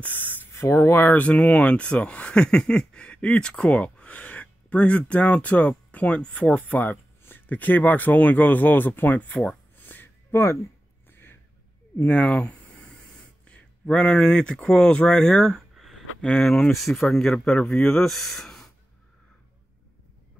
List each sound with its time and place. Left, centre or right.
0.0 s spray: left
0.5 s speech: left
1.0 s speech: left
9.8 s a sound: left
10.3 s speech: left
11.1 s gasp: left
12.0 s speech: left
15.7 s a sound: centre
16.3 s speech: centre